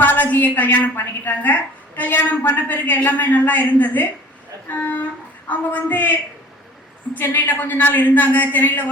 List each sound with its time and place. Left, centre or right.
0.0 s a woman's voice: left
7.1 s a woman's voice: left